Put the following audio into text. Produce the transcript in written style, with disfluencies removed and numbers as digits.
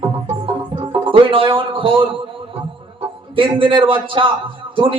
তুই নয়ন খোল, 3 দিনের বাচ্চা। দুনিয়া।